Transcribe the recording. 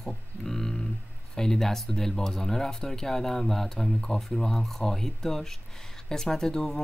خب خیلی دست و دل بازانه رفتار کردم و time کافی رو هم خواهید داشت. قسمت دوم.